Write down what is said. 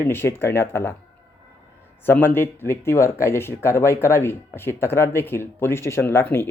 निषेध करण्यात आला. संबंधित व्यक्तीवर कायदेशीर कारवाई करावी अशी तक्रार देखील पोलीस स्टेशन लाखनी.